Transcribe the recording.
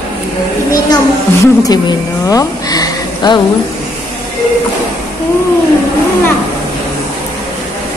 Minum. Diminum. Oh. Enak.